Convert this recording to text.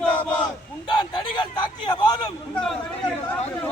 குண்டான் தடிகள் தாக்கிய போதும்.